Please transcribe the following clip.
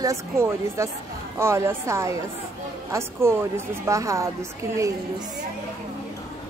Olha as cores das... Olha as saias. As cores dos barrados, que lindos.